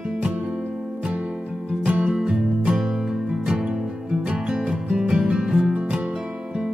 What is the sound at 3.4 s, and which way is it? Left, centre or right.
Music, centre.